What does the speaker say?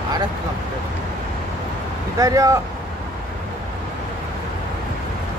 알았어. 기다려.